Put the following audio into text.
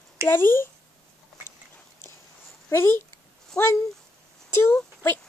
Ready? Ready? 1, 2, wait.